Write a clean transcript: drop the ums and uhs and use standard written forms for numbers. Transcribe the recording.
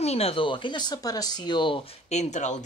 Dominador, aquella separació entre el